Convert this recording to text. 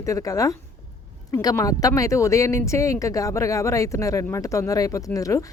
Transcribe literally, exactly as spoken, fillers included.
అవుతుంది కదా. ఇంకా మా అత్తమ్మ అయితే ఉదయం నుంచే ఇంకా గాబర గాబర అవుతున్నారు అనమాట, తొందర అయిపోతున్నారు.